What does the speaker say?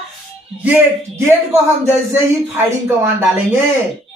Gate को हम जैसे ही फायरिंग कमांड डालेंगे।